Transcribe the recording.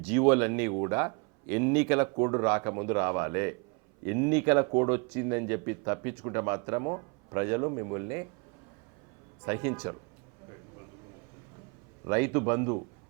జీవోలన్నీ కూడా ఎన్నికల కోడ్ రాకముందు రావాలి. ఎన్నికల కోడ్ వచ్చిందని చెప్పి తప్పించుకుంటే మాత్రము ప్రజలు మిమ్మల్ని సహించరు. రైతు బంధు.